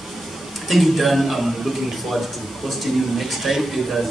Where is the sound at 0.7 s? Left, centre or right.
Centre.